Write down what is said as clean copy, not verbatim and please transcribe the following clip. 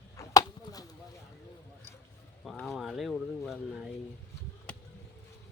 பாவம் அலைய விடுதுங்க பாருங்க நாய்ங்க.